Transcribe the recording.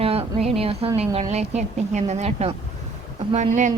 വീഡിയോസും നിങ്ങളിലേക്ക് എത്തിക്കുന്നത് കേട്ടോ. അപ്പം അതിൽ.